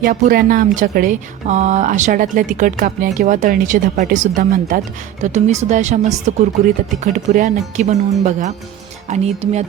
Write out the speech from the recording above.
या पुऱ्यांना आमच्याकडे आषाढातल्या तिखट कापण्या किंवा तळणीचे धपाटेसुद्धा म्हणतात. तर तुम्हीसुद्धा अशा मस्त कुरकुरीत तिखट पुऱ्या नक्की बनवून बघा आणि तुम्ही.